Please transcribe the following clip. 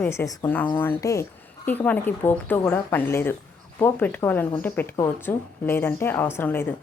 వేసేసుకున్నాము అంటే ఇక మనకి పోపుతో కూడా పని లేదు. పోపు పెట్టుకోవాలనుకుంటే పెట్టుకోవచ్చు, లేదంటే అవసరం లేదు.